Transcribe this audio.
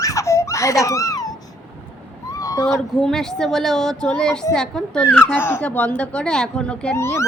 এই দেখো, তোর ঘুম এসছে বলে ও চলে এসছে এখন। তো লেখা টিকা বন্ধ করে এখন ওকে নিয়ে।